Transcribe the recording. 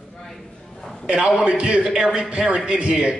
And I want to give every parent in here